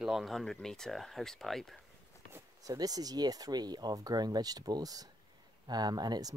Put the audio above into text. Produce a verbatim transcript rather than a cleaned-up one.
Long hundred meter hosepipe. So this is year three of growing vegetables, um, and it's